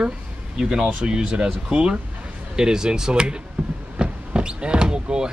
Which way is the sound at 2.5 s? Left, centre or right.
Centre.